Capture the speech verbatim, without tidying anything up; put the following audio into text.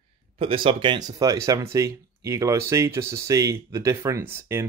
Put this up against the thirty seventy Eagle O C just to see the difference in